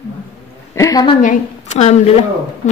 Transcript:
Lamang Nyai. Alhamdulillah.